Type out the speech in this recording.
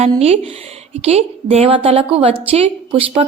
దేవతలకు వచ్చి పుష్ప.